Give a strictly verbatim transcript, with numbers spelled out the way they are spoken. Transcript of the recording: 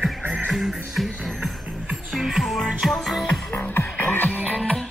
安静的视线，幸福而憔悴，有几人能。